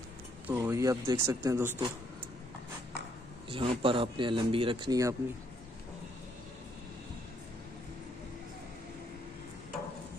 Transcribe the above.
तो ये आप देख सकते हैं दोस्तों, यहाँ पर आपने LMB रखनी है अपनी।